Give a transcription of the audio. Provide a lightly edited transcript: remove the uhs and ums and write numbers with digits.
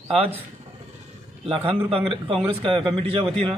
आज लाखांदूर काँग्रेस कमिटीच्या वतीनं.